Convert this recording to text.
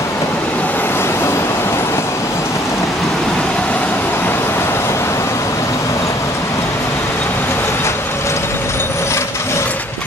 (no speech)